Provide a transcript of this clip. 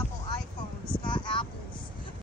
Apple iPhones, not apples.